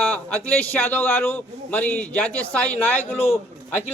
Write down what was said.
అఖిలేష్ యాదవ్ గారు, మరి జాతీయ స్థాయి నాయకులు.